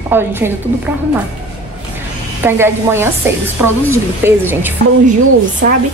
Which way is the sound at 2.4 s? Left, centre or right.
Centre.